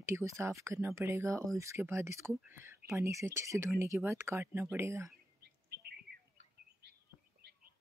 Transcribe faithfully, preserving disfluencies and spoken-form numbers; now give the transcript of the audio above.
मिट्टी को साफ़ करना पड़ेगा और उसके बाद इसको पानी से अच्छे से धोने के बाद काटना पड़ेगा।